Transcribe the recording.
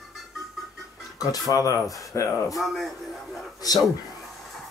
Godfather of Soul.